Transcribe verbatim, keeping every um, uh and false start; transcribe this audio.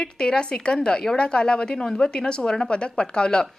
तेरा सेकंद एवढा कालावधी नोंदवत तिनं सुवर्णपदक पटकावलं.